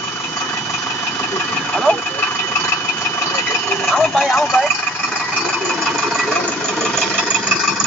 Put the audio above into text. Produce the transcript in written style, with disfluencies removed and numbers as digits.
Hello? Amo bai, amo bai.